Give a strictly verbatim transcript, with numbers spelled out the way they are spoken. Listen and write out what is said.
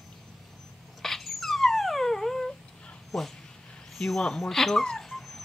What? You want more toast?